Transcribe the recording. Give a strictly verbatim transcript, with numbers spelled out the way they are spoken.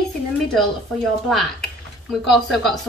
In the middle for your black. We've also got some